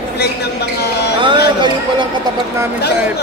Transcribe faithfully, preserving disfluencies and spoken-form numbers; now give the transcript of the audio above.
Play ng mga Ah, kayo palang katapat namin sa